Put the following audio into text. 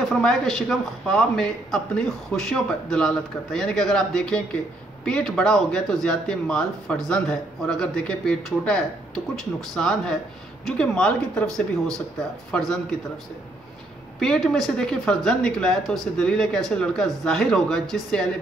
फरमाया कि शिकम ख्वाब में अपनी खुशियों पर दलालत करता है, यानी कि अगर आप देखें कि पेट बड़ा हो गया तो ज़्यादा माल फ़र्जंद है, और अगर देखें पेट छोटा है तो कुछ नुकसान है जो कि माल की तरफ से भी हो सकता है, फ़र्जंद की तरफ से। पेट में से देखें फ़र्जंद निकला है तो इससे दलील है कि ऐसे लड़का ज़ाहिर होगा जिससे अहले।